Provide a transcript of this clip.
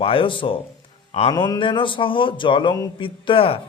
বায়স আনন্দেন সহ জলং পীত্বা।